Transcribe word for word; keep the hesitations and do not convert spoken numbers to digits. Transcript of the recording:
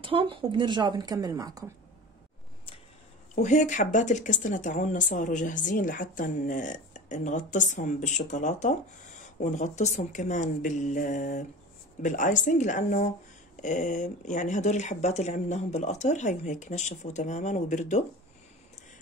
وبنرجع بنكمل معكم. وهيك حبات الكستنة تاعونا صاروا جاهزين لحتى نغطسهم بالشوكولاتة ونغطسهم كمان بال بال icing، لأنه يعني هدول الحبات اللي عملناهم بالقطر هاي هيك نشفوا تماما وبردوا.